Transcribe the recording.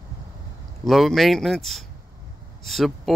Low maintenance, simple.